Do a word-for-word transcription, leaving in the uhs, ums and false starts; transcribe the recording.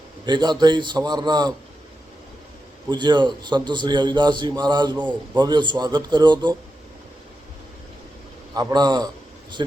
ભેગા થઈ સવારના પૂજ્ય સંત શ્રી હરિદાસજી મહારાજનો ભવ્ય સ્વાગત કર્યો હતો. આપણા.